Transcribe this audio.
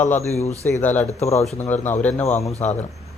അത് യൂസ് ചെയ്താൽ അടുത്ത പ്രാവശ്യം നിങ്ങളിരുന്ന് അവർ തന്നെ വാങ്ങും സാധനം.